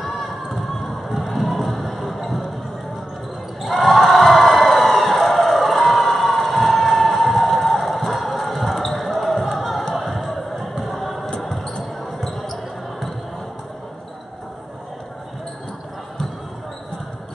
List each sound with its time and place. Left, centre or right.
0.0 s music: centre
3.6 s crowd: centre
7.5 s basketball bounce: centre
10.8 s a sound: centre
11.5 s basketball bounce: centre
11.8 s basketball bounce: centre